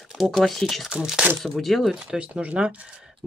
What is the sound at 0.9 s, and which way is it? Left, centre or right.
Speech, right.